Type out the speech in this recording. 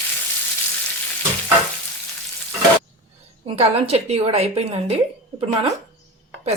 ఇంకా అల్లం చట్నీ కూడా అయిపోయిందండి. ఇప్పుడు మనం